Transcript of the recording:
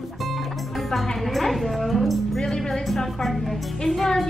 Behind the head. Really, really strong core. Inhale as